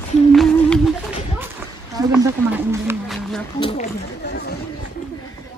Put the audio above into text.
Maganda kumain din.